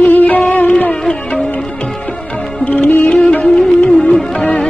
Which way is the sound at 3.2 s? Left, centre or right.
Left.